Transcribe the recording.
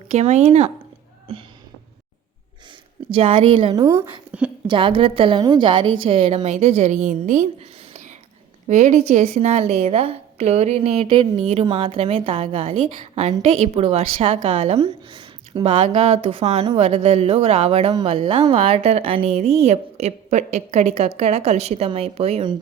ముఖ్యమైన జాగ్రత్తలను జారీ చేయడం అయితే జరిగింది. వేడి చేసిన లేదా క్లోరినేటెడ్ నీరు మాత్రమే తాగాలి. అంటే ఇప్పుడు వర్షాకాలం బాగా తుఫాను వరదల్లో రావడం వల్ల వాటర్ అనేది ఎక్కడికక్కడ కలుషితమైపోయి.